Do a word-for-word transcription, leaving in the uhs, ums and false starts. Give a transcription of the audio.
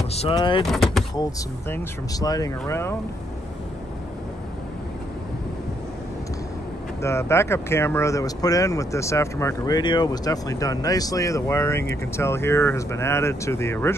The side, hold some things from sliding around. The backup camera that was put in with this aftermarket radio was definitely done nicely. The wiring, you can tell here, has been added to the original.